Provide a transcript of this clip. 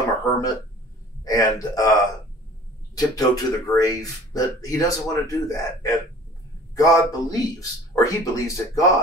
A hermit and tiptoe to the grave, but he doesn't want to do that. And God believes, or he believes that God